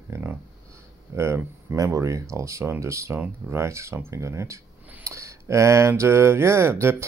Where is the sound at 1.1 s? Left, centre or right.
Right.